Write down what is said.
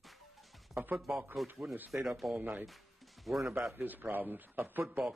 A football coach wouldn't have stayed up all night worrying about his problems. A football